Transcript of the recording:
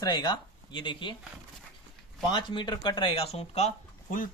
रहेगा। ये देखिए 5 मीटर कट रहेगा सूट का, फुल।